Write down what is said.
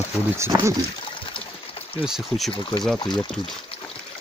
Знаходиться. І ось я хочу показати, як тут.